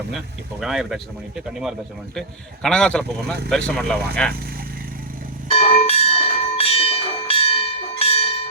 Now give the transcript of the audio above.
இப்போ விநாயகர் தரிசனம் பண்ணிட்டு, கன்னிமார் தரிசனம் பண்ணிட்டு கனகாசல போகணும்னா தரிசனம் பண்ணலாம் வாங்க.